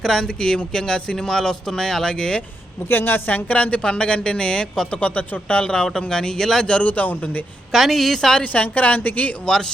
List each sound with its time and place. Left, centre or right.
0.0 s speech: centre
2.9 s speech: left
3.8 s a woman's voice: left
4.9 s a woman's voice: left
5.6 s speech: centre
6.8 s a woman's voice: left
7.7 s a woman's voice: centre
8.4 s a woman's voice: left